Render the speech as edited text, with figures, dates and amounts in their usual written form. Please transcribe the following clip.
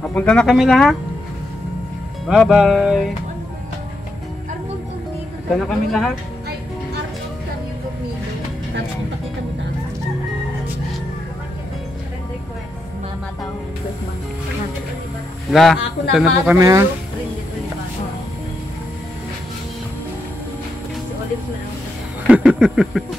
Papunta na kami lahat. Bye-bye. Arnold Ornido. Punta na kami lahat. Ay, Arnold Carrion Ornido. Tapos ipakita mo sa akin. Friend request. Mama tao request man. La, punta na po kami ha. Si Olive na ang.